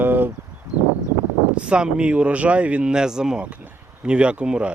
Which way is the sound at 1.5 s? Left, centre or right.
Centre.